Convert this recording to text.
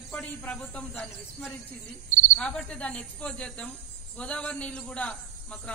ఇప్పటి ఈ ప్రభుత్వం దాన్ని విస్మరించింది కాబట్టి దాన్ని ఎక్స్పోజ్ చేద్దాం. గోదావరి నీళ్లు కూడా మాకు.